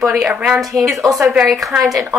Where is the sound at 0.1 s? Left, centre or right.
Centre.